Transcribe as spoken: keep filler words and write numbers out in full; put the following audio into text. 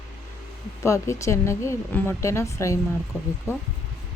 ಉಪ್ಪಾಕಿ ಚೆನ್ನಾಗಿ ಮೊಟ್ಟೆನ ಫ್ರೈ ಮಾಡ್ಕೋಬೇಕು.